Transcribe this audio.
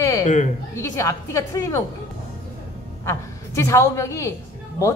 네. 이게 지금 앞뒤가 틀리면 제 좌우명이.